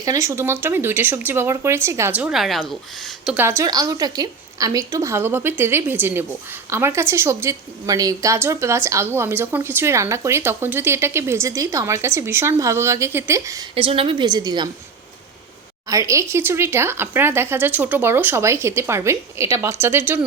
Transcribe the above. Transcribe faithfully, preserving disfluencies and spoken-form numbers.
এখানে শুধুমাত্র আমি দুইটা সবজি ব্যবহার করেছি, গাজর আর আলু। তো গাজর আলুটাকে আমি একটু ভালোভাবে তেলে ভেজে নেব। আমার কাছে সবজি মানে গাজর প্লাস আলু আমি যখন খিচুড়ি রান্না করি তখন যদি এটাকে ভেজে দিই তো আমার কাছে ভীষণ ভালো লাগে খেতে, এজন্য আমি ভেজে দিলাম। আর এই খিচুড়িটা আপনারা দেখা যায় ছোট বড় সবাই খেতে পারবেন, এটা বাচ্চাদের জন্য।